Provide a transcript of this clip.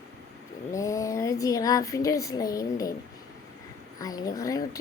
പിന്നെ ഒരു ജിറാഫിന്റെ ഒരു സ്ലൈ ഉണ്ടായിരുന്നു. അതിൽ കുറേ കുട്ടികൾ.